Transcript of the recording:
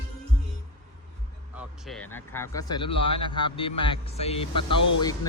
โอเคนะครับ ก็เสร็จเรียบร้อยนะครับ D-Max 4 ประตูอีก